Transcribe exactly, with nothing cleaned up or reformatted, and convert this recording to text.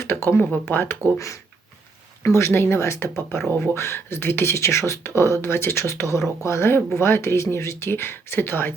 В такому випадку можна і не вести паперову з дві тисячі двадцять шостого року, але бувають різні в житті ситуації.